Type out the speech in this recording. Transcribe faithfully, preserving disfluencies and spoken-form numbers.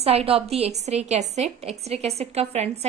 Side of the X-ray cassette, X-ray cassette का front side.